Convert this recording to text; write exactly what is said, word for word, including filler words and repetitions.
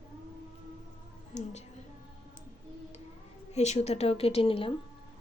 এই সুতাটাও কেটে নিলাম।